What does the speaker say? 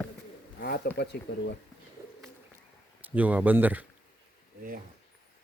હા, તો પછી કરું. જો આ બંદર. એ હા.